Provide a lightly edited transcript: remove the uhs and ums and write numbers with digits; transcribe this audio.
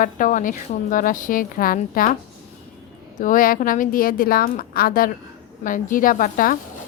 ফ্লেভারটাও অনেক সুন্দর আসে, ঘ্রাণটা। তো এখন আমি দিয়ে দিলাম আদার মানে জিরা বাটা।